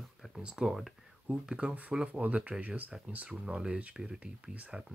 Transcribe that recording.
that means God, who become full of all the treasures, that means through knowledge, purity, peace, happiness.